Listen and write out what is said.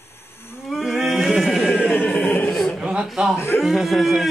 よかった。